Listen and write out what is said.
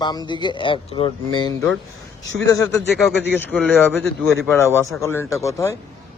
বাম দিকে এক road, main road. সুবিধা সাথে যে কাউকে জিজ্ঞেস করলে হবে যে দুয়ারিপাড়া ওয়াসা কলোনিটা কোথায়।